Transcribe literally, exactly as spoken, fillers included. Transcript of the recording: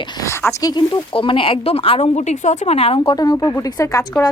আজকে কিন্তু মানে একদম আড়ং বুটিক্সও আছে, মানে আড়ং কটনের উপর বুটিক্সের কাজ করা।